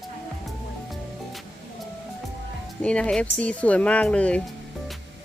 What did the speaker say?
นี่นะคะ FC สวยมากเลย